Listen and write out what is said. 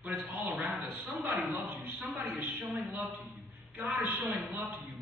But it's all around us. Somebody loves you. Somebody is showing love to you. God is showing love to you.